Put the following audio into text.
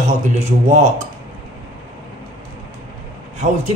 اللي جواك. حاول.